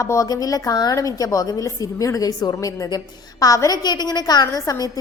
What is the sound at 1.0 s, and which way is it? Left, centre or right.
A woman's voice, left.